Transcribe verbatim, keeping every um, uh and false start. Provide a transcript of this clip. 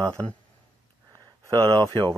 Nothing. Philadelphia over.